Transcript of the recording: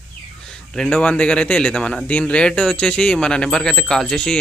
రెండో వన్ దగ్గర అయితే వెళ్ళేద్దాం అన్న. దీని రేట్ వచ్చేసి మన నెంబర్కి అయితే కాల్ చేసి.